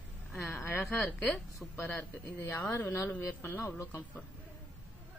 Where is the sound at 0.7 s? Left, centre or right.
Left.